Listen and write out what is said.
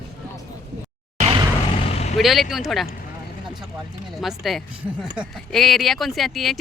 Video लेती हूँ थोड़ा. हाँ, लेकिन अच्छा क्वालिटी में लेना. मस्त है. ये एरिया कौन सी आती है?